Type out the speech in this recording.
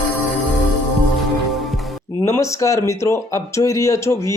નમસ્કાર મિત્રો, આપ જોઈ રહ્યા છો.